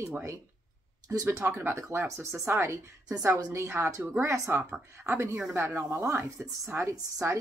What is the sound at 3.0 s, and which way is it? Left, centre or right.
Speech, right.